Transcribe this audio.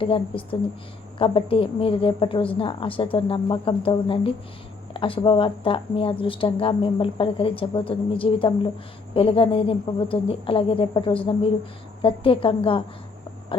అనిపిస్తుంది. కాబట్టి మీరు రేపటి రోజున ఆశతో నమ్మకంతో ఉండండి. అశుభవార్త మీ అదృష్టంగా మిమ్మల్ని పలకరించబోతుంది. మీ జీవితంలో వెలుగు అనేది నింపబోతుంది. అలాగే రేపటి రోజున మీరు ప్రత్యేకంగా.